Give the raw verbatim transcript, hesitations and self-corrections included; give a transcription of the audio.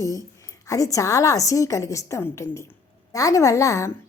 అది చాలా అసూయ కలిగిస్తూ ఉంటుంది. దానివల్ల.